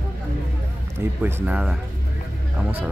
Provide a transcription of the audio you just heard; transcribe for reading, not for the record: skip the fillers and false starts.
Y pues nada, vamos a